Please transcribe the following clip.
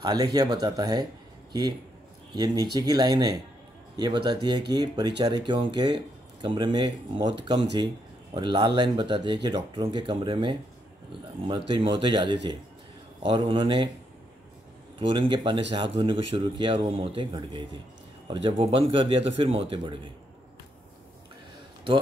आलेख यह बताता है कि ये नीचे की लाइन है, ये बताती है कि परिचारिकाओं के कमरे में मौत कम थी और लाल लाइन बताती है कि डॉक्टरों के कमरे में मौतें ज़्यादा थी और उन्होंने क्लोरीन के पानी से हाथ धोने को शुरू किया और वो मौतें घट गई थी और जब वो बंद कर दिया तो फिर मौतें बढ़ गई। तो।